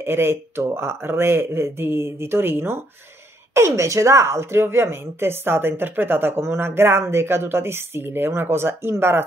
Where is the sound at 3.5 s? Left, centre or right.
Right.